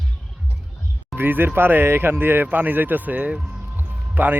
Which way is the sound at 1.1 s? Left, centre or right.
Right.